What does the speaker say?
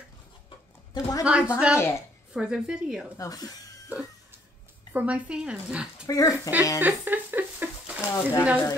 Then why do you buy it? For the video. Oh. For my fans. For your fans. Oh, God.